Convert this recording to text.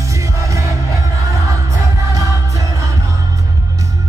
Ci vorrebbe una notte, una notte, una notte.